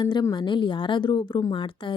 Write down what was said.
ಅಂದರೆ ಮನೇಲಿ ಯಾರಾದರೂ ಒಬ್ಬರು ಮಾಡ್ತಾ.